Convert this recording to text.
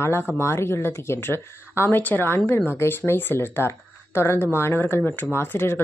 நாளாக மாறியுள்ளது என்று அமைச்சர் அன்பில் மகேஷ் மெய் சிலிர்த்தார். தொடர்ந்து மாணவர்கள் மற்றும் ஆசிரியர்கள்.